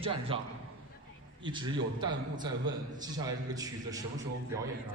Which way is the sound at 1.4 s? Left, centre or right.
Centre.